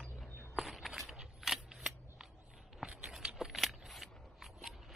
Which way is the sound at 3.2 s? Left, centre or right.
Centre.